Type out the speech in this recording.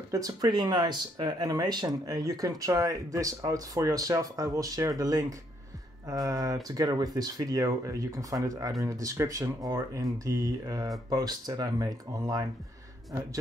That's a pretty nice animation. You can try this out for yourself. I will share the link together with this video. You can find it either in the description or in the posts that I make online.